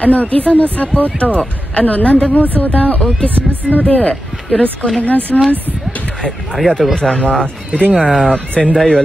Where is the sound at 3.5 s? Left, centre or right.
Right.